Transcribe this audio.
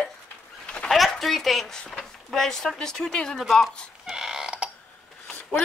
I got three things, but there's two things in the box. What